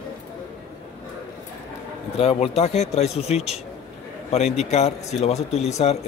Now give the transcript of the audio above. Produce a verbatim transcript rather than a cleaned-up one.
Entrada de voltaje, trae su switch para indicar si lo vas a utilizar.